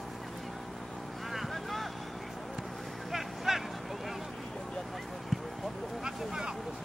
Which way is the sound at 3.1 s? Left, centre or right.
Centre.